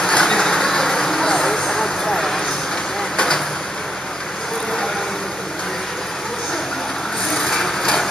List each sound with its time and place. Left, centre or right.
0.0 s vehicle: centre
7.3 s wood: centre